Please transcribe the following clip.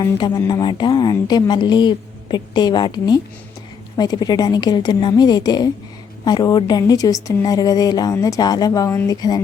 అంటామన్నమాట. అంటే మళ్ళీ పెట్టే వాటిని అయితే పెట్టడానికి వెళ్తున్నాము. ఇదైతే మా రోడ్డు అండి. చూస్తున్నారు కదా ఎలా ఉందో, చాలా బాగుంది కదండి.